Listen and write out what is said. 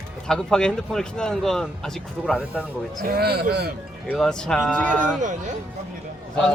다급하게 핸드폰을 킨다는 건 아직 구독을 안 했다는 거겠지. 이거 참. 인증해야 되는 거 아니야? 갑니다.